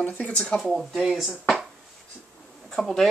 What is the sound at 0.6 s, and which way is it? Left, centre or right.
Speech, centre.